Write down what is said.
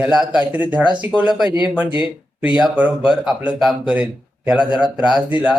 ह्याला काहीतरी धडा शिकवला पाहिजे, म्हणजे प्रिया बरोबर आपलं काम करेल. त्याला जरा त्रास दिला.